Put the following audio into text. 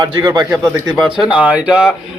বাজিগর পাখি আপনারা দেখতে পাচ্ছেন। আর এটা